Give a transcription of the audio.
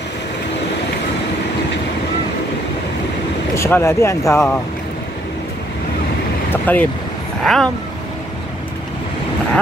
الأشغال هذه عندها تقريبا عام.